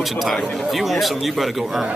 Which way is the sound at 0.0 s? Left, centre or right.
Centre.